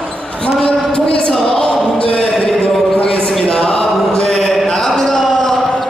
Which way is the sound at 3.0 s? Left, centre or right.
Left.